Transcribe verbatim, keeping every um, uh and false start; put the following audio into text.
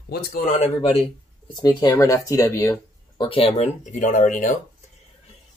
What's going on, everybody? It's me, Cameron F T W, or Cameron, if you don't already know.